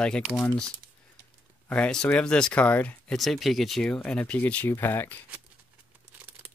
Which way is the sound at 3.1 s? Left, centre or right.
Centre.